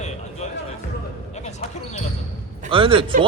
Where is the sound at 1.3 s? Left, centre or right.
Left.